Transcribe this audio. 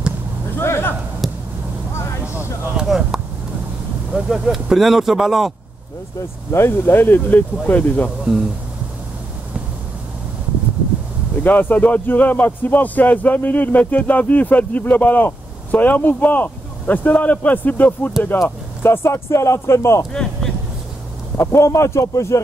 Prenez notre ballon. Là, il est tout prêt déjà. Les gars, ça doit durer un maximum 15-20 minutes. Mettez de la vie, faites vivre le ballon. Soyez en mouvement. Restez dans les principes de foot, les gars. Ça s'accède à l'entraînement. Après un match, on peut gérer.